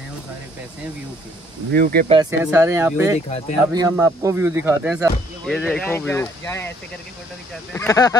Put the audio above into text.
सारे पैसे हैं व्यू के। व्यू के पैसे हैं सारे यहाँ पे। दिखाते हैं। अभी हम आपको व्यू दिखाते हैं सर। ये देखो व्यू। जहाँ ऐसे करके फोटो खिंचाते हैं।